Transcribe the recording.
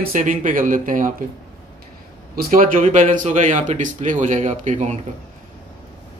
Saving पे कर लेते हैं यहाँ पे। उसके बाद जो भी बैलेंस होगा यहाँ पे डिस्प्ले हो जाएगा आपके अकाउंट का।